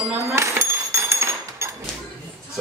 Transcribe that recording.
Nomás.